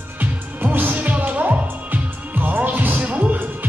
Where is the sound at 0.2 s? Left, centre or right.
Right.